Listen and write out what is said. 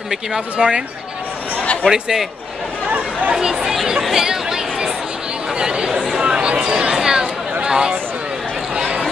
Mickey Mouse this morning? What did he say? He said he couldn't wait to see you in town. Awesome.